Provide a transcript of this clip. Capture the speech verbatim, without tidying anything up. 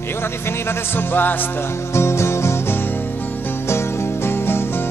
È ora di finire, adesso basta.